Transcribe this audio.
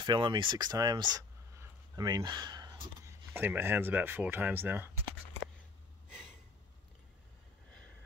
Fell on me 6 times. I mean, clean my hands about 4 times now.